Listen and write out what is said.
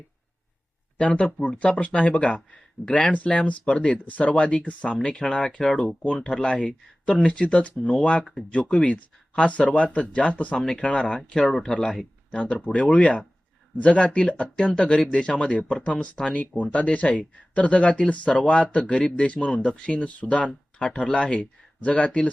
त्यानंतर पुढचा प्रश्न आहे बघा, ग्रँड स्लॅम स्पर्धेत सर्वाधिक सामने खेळणारा खेळाडू कोण ठरला आहे? तर निश्चितच नोवाक जोकोविच हा सर्वात जास्त सामने खेळणारा खेळाडू ठरला आहे. त्यानंतर पुढे वळूया, जगातील अत्यंत गरीब देशामध्ये प्रथम स्थानी कोणता देश आहे? तर जगातील सर्वात गरीब देश म्हणून दक्षिण सुदान हा ठरला आहे. जगातील